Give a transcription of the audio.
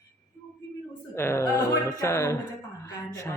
พี่ว่าพี่ไม่รู้สึก เออ มันจะ ใช่ มันจะต่างกันแต่ ใช่